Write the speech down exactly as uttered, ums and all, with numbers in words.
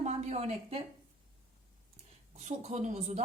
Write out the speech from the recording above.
Hemen bir örnekle konumuzu da